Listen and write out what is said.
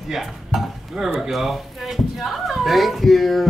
Yeah. There we go. Good job. Thank you.